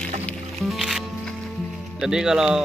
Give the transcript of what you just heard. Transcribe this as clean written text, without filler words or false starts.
Jadi kalau